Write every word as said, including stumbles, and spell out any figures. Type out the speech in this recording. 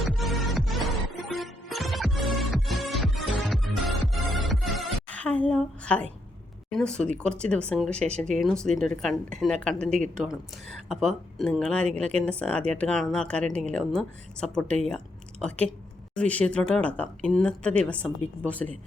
Hello, hi, Renu Sudhi. കുറച്ച് ദിവസങ്ങൾക്ക് ശേഷം രേണു സുധീന്റെ ഒരു കൺ എന്നാ കണ്ടൻറ്റ് കിട്ടുവാണ്. അപ്പോൾ നിങ്ങളാരെങ്കിലുമൊക്കെ എന്നെ ആദ്യമായിട്ട് കാണുന്ന ആൾക്കാരുണ്ടെങ്കിൽ ഒന്ന് സപ്പോർട്ട് ചെയ്യുക. ഓക്കെ, വിഷയത്തിലോട്ട് കടക്കാം. ഇന്നത്തെ ദിവസം ബിഗ് ബോസിൽ.